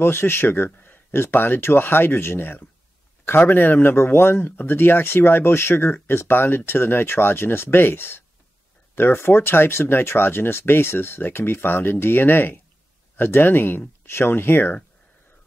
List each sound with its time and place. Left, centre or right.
0.0 s speech: left